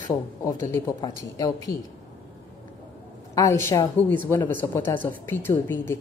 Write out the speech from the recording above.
Of the Labour Party, LP. Aisha, who is one of the supporters of Peter Obi, the